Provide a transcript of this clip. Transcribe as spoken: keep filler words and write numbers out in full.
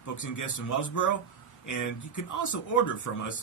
Books and Gifts in Wellsboro. And you can also order from us.